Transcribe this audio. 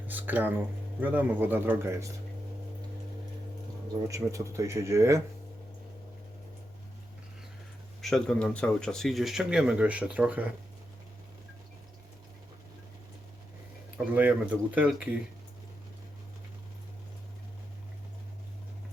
Z kranu. Wiadomo, woda droga jest. Zobaczymy, co tutaj się dzieje. Przedgon nam cały czas idzie. Ściągniemy go jeszcze trochę. Odlejemy do butelki.